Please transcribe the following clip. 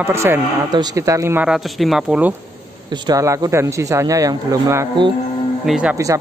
Persen atau sekitar 550 itu sudah laku dan sisanya yang belum laku. Ini sapi-sapi.